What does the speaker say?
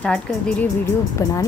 Start कर दे रही हूँ वीडियो बनाने।